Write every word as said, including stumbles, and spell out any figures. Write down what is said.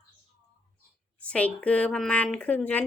ใส่เกลือประมาณครึ่งช้อน